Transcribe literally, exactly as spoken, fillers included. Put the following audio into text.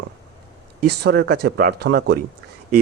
ঈশ্বরের কাছে প্রার্থনা করি। এই।